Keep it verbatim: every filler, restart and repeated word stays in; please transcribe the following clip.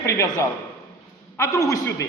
Прив'язали, а другу сюди.